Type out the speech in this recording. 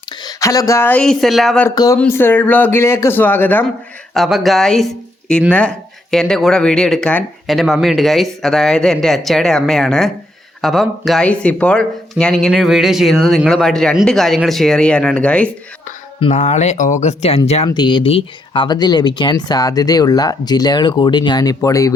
Hello guys, എല്ലാവർക്കും സിറിൾ ബ്ലോഗിലേക്ക് സ്വാഗതം. അപ്പം ഗായ്സ്, ഇന്ന് എന്റെ കൂടെ വീഡിയോ എടുക്കാൻ എന്റെ മമ്മിയുണ്ട് ഗായ്സ്. അതായത് എന്റെ അച്ഛയുടെ അമ്മയാണ്. അപ്പം ഗായ്സ്, ഇപ്പോൾ ഞാൻ ഇങ്ങനെ ഒരു വീഡിയോ ചെയ്യുന്നത് നിങ്ങളുമായിട്ട് രണ്ട് കാര്യങ്ങൾ ഷെയർ ചെയ്യാനാണ് ഗായ്സ്. നാളെ ഓഗസ്റ്റ് 5-ാം തീയതി അവധി ലഭിക്കാൻ സാധ്യതയുള്ള ജില്ലകൾ കൂടി ഞാനിപ്പോൾ ഈ